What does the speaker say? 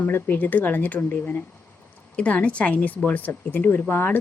നമ്മൾ പിഴുത് കളഞ്ഞിട്ടുണ്ട് ഇവനെ. ഇതാണ് ചൈനീസ് ബോൾസം. ഇതിന്റെ ഒരുപാട്